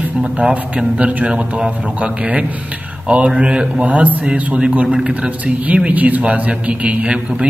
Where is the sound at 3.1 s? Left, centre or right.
Right.